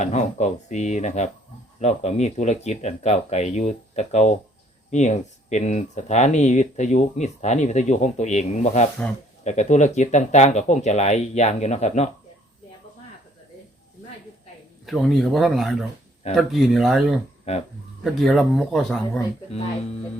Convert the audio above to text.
านเฮา94นะครับ เราก็มีธุรกิจอันก้าวไกลอยู่แตะเกามีเป็นสถานีวิทยุมีสถานีวิทยุของตัวเองแม่นบ่ครับ ครับ แล้วก็ธุรกิจต่างๆก็คงจะหลายอย่างอยู่เนาะครับเนาะ ช่วงนี้ก็บ่ทันหลายดอก ครับ ตะกี้นี่หลายอยู่ ครับ ตะกี้เรามก่อสร้างความ อืม